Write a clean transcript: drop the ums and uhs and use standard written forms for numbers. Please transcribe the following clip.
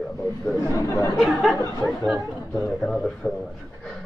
about this and that. So I want to make another film.